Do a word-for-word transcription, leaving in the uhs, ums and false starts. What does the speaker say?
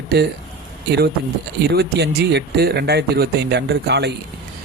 எட்டு இருபத்தஞ்சி இருபத்தி அஞ்சு எட்டு ரெண்டாயிரத்தி இருபத்தைந்து அன்று காலை.